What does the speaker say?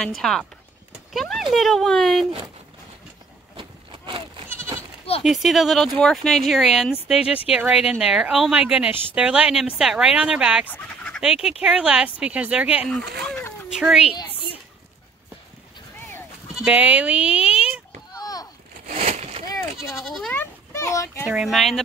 On top. Come on, little one. Look. You see the little dwarf Nigerians? They just get right in there. Oh my goodness. They're letting him set right on their backs. They could care less because they're getting treats. Bailey. Oh, there we go. Look To remind the